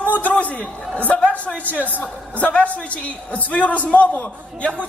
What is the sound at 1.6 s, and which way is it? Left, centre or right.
A woman's voice, left.